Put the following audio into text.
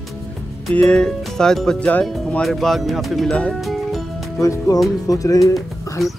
कि ये शायद बच जाए, हमारे बाग में यहाँ पे मिला है। तो इसको हम सोच रहे हैं।